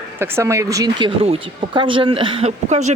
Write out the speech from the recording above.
Так само, як в жінки грудь. Поки вже.